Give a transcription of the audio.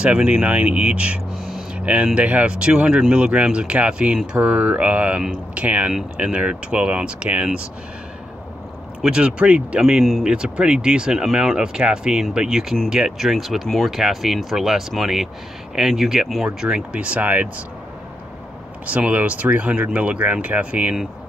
$79 each, and they have 200 milligrams of caffeine per can in their 12-ounce cans, which is a pretty, I mean, it's a pretty decent amount of caffeine, but you can get drinks with more caffeine for less money, and you get more drink besides some of those 300 milligram caffeine.